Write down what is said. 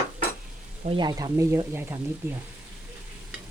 เพราะยายทำไม่เยอะ ยายทำนิดเดียว